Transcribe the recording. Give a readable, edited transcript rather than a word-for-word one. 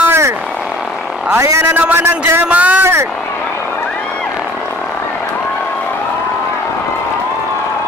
Ayan na naman ang Jemar!